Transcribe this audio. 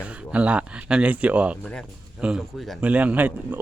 นั่นล่ะ น้ำยาสิออก มื้อแลง เออ ต้องคุยกัน มื้อแลงให้